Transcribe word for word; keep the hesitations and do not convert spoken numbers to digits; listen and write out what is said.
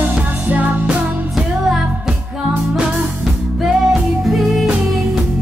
Not stop until I've become a baby.